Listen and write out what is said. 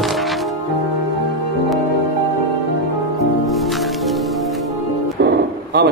हाँ।